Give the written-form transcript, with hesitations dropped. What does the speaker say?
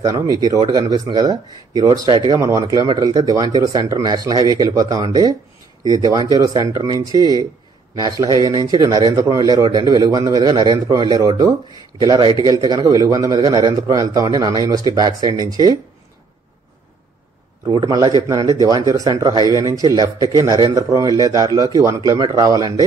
మీకు ఈ రోడ్డు కనిపిస్తుంది కదా, ఈ రోడ్ స్ట్రైట్గా మనం 1 కిలోమీటర్ వెళ్తే దివాన్చెరువు సెంటర్ నేషనల్ హైవేకి వెళ్ళిపోతామండి. ఇది దివాన్చెరువు సెంటర్ నుంచి నేషనల్ హైవే నుంచి ఇటు నరేంద్రపురం వెళ్ళే రోడ్డు అండి. వెలుగుబంద మీదుగా నరేంద్రపురం వెళ్ళే రోడ్డు. ఇటు ఇలా రైట్కి వెళ్తే కనుక వెలుగుబంద మీదుగా నరేంద్రపురం వెళ్తామండి, నానా university back side నుంచి. రూట్ మళ్ళీ చెప్తున్నానండి, దివాన్చెరువు సెంటర్ హైవే నుంచి లెఫ్ట్కి నరేంద్రపురం వెళ్ళే దారిలోకి 1 కిలోమీటర్ రావాలండి.